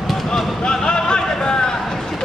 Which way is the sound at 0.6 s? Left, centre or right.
Left.